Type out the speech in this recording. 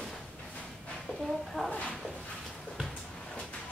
Ok.